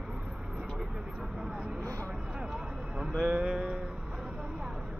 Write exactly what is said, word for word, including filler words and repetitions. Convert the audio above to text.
건배.